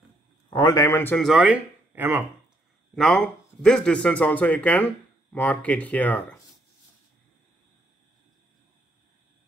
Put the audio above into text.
All dimensions are in mm. Now this distance also you can mark it here.